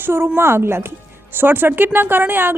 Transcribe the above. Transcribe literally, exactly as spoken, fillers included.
શોરૂમમાં આગ લાગી. શોર્ટ સર્કિટના કારણે આગ.